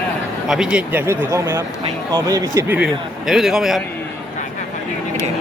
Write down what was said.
พี่จิตอยากช่วยถือกล้องไหมครับอ๋อไม่ใช่พี่จิตพี่วิวอยากช่วยถือกล้องไหมครับ